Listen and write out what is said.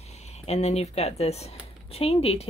And then you've got this chain detail.